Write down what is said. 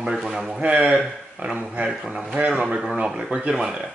Hombre con una mujer, una mujer con una mujer, un hombre con un hombre, de cualquier manera.